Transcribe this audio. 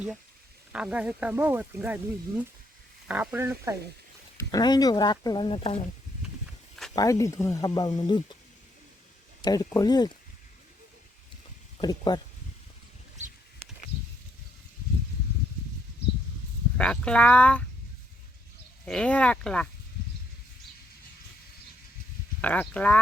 આગાહી તો બહુ હતી ગાય દૂધની, આપણે નથી ખાઈ. અને અહીં જો રાખલાને ટાણે પાઈ દીધું હબાવનું દૂધ, તડકો લે ઘડીક વાર. રાખલા, એ રાખલા, રાખલા.